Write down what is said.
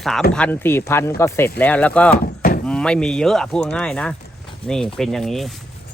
3,000 4,000 ก็เสร็จแล้ว แล้วก็ไม่มีเยอะอะพูดง่ายนะ นี่เป็นอย่างนี้